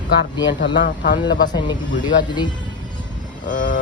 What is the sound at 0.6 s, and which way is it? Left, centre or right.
Speech, left.